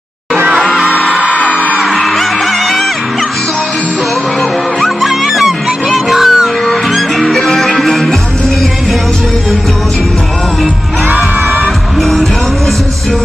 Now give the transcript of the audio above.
난 남들의 헤어지는 거지 뭐. 난 아무 실수.